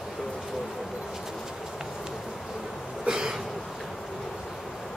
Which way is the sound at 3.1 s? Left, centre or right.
Centre.